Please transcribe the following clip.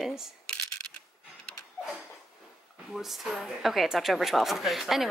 What's today? Okay, it's October 12th. Okay, sorry. Anyway.